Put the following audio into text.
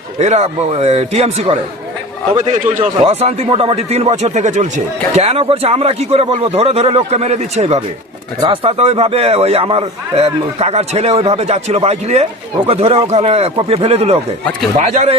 এরা টিএমসি করে। কবে থেকে চলছে অশান্তি? অশান্তি মোটামুটি 3 বছর থেকে চলছে। কেন করছে আমরা কি করে বলবো? ধরে ধরে লোককে মেরে দিচ্ছে এইভাবে। রাস্তা তো ওইভাবে, ওই আমার কাকার ছেলে ওইভাবে যাচ্ছিল বাইক নিয়ে, ওকে ধরে ওখানে কপিয়ে ফেলে দিল ওকে বাজারে।